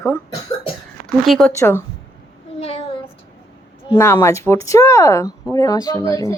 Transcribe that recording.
তুমি কি করছো? নামাজ পড়ছো? ওরে আমার সোনা রে।